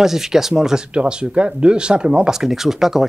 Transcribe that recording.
Efficacement le récepteur ACE2, simplement parce qu'elle n'expose pas correctement.